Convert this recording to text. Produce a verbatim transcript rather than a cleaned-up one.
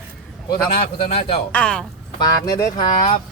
โฆษณาโฆษณาเจ้า อ่า ฝากเนี่ยด้วยครับ